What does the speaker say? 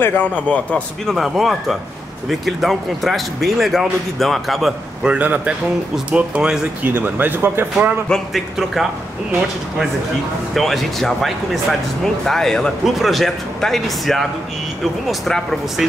Legal na moto, ó, subindo na moto, ó, você vê que ele dá um contraste bem legal no guidão, acaba ornando até com os botões aqui, né, mano? Mas de qualquer forma, vamos ter que trocar um monte de coisa aqui. Então a gente já vai começar a desmontar ela. O projeto tá iniciado e eu vou mostrar pra vocês.